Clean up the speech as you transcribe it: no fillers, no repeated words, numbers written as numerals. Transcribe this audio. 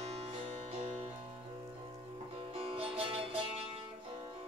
(no speech)